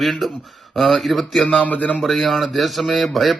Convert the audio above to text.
വീണ്ടും 21-ാം വചനം പറയുകയാണ്, ദേശമേ.